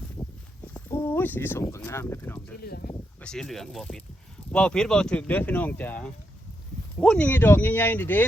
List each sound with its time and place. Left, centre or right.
0.7 s speech: centre
2.6 s speech: left
3.2 s speech: centre